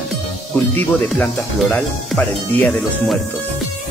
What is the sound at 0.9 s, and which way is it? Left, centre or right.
Speech, centre.